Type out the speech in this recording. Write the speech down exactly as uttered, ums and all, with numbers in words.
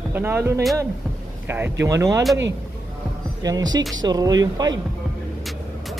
Panalo na yan. Kahit yung ano nga lang eh. Yung six or yung five.